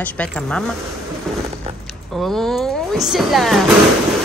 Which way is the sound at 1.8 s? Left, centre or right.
Centre.